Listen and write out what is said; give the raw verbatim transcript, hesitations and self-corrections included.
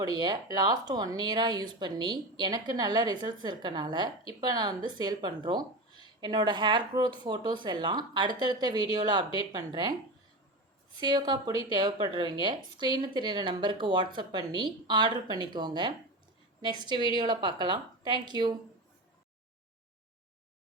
பொடியை last one இயராக use பண்ணி எனக்கு நல்ல ரிசல்ட்ஸ் இருக்கனால இப்போ நான் வந்து சேல் பண்ணுறோம். என்னோடய hair growth photos எல்லாம் அடுத்தடுத்த வீடியோவில் அப்டேட் பண்ணுறேன். சீயக்காய் பொடி தேவைப்படுறவங்க ஸ்க்ரீனு தெரிகிற நம்பருக்கு வாட்ஸ்அப் பண்ணி ஆர்டர் பண்ணிக்கோங்க. நெக்ஸ்ட் வீடியோவில் பார்க்கலாம். Thank you.